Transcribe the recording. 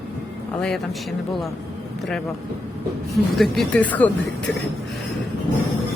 Але я там ще не була. Треба буде піти сходити.